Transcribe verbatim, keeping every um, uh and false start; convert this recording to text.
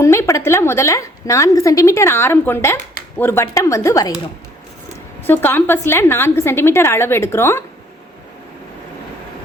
உண்மை படத்தில் முதல்ல நான்கு சென்டிமீட்டர் ஆரம் கொண்ட ஒரு வட்டம் வந்து வரைகிறோம். ஸோ காம்பஸில் நான்கு சென்டிமீட்டர் அளவு எடுக்கிறோம்.